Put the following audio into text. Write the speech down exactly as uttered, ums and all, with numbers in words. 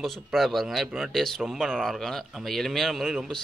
ரொம்ப சூப்பராக பாருங்கள். இப்படின்னா டேஸ்ட் ரொம்ப நல்லாயிருக்கும். நம்ம எளிமையான முறை ரொம்ப.